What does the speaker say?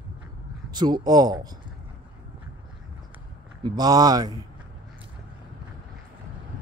to all. Bye.